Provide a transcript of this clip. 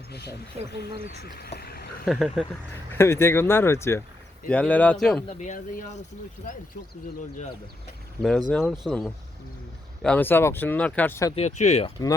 Bir tek ondan uçuyor. Bir tek onlar mı uçuyor? Diğerleri atıyor mu? Beyazın yavrusunu uçuraydı çok güzel olacaktı. Beyazın yavrusunu mu? Ya mesela bak şunlar karşı çatıya atıyor ya. Bunlar